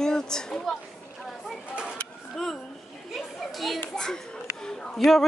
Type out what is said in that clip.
Cute. Boom. Cute. You already.